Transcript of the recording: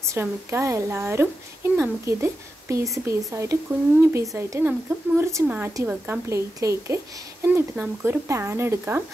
ശ്രമിക്കുക എല്ലാവരും. ഇനി നമുക്കിത് പീസ് പീസായിട്ട് കുഞ്ഞു പീസായിട്ട് നമുക്ക് മുറിച്ച് മാറ്റി വെക്കാം പ്ലേറ്റിലേക്ക്. എന്നിട്ട് നമുക്കൊരു പാൻ എടുക്കാം.